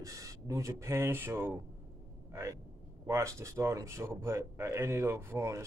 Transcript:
New Japan show, I watched the Stardom show, but I ended up falling.